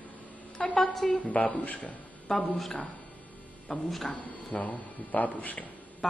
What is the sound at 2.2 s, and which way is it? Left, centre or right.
Speech, centre.